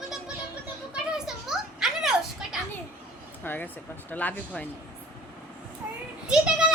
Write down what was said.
কয়টা হয়েছে আম্মু? আনারস কয়টা? হয়ে গেছে পাঁচটা, লাভই হয়নি। জিতে গেল।